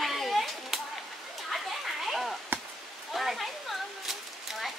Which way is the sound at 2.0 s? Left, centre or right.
Centre.